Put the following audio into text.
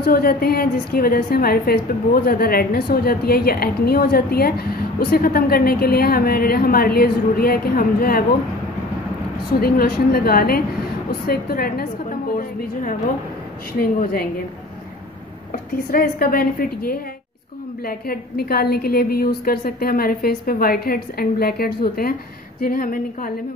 हो जाते हैं, जिसकी वजह से हमारे फेस पे बहुत ज़्यादा रेडनेस हो जाती है या एक्नी हो जाती है। उसे ख़त्म करने के लिए हमारे लिए ज़रूरी है कि हम जो है वो सूदिंग लोशन लगा लें। उससे एक तो रेडनेस ख़त्म हो भी जो है वो श्रिंक हो जाएंगे। और तीसरा इसका बेनिफिट ये है, इसको हम ब्लैक हेड निकालने के लिए भी यूज़ कर सकते हैं। हमारे फेस पे white heads and black heads होते हैं जिन्हें हमें निकालने में।